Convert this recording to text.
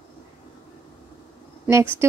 Next.